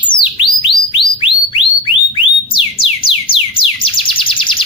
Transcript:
(no speech)